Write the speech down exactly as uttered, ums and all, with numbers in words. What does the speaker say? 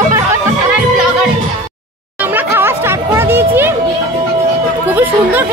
আমরা খাওয়া স্টার্ট করে দিয়েছি, খুবই সুন্দর।